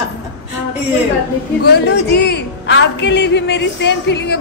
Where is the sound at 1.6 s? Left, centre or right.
Left.